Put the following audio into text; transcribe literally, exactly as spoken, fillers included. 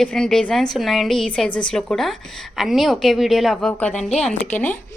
Different designs ఉన్నాయండి ఈ సైజెస్లో కూడా. అన్నీ ఒకే వీడియోలో అవ్వవు కదండి, అందుకనే.